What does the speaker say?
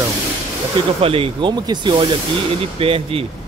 Aquilo que eu falei, como que esse óleo aqui ele perde.